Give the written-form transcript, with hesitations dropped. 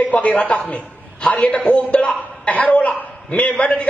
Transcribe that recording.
වගේ රටක් මේ. හරියට කූද්දලා ඇහැරවලා මේ වැඩ ටික.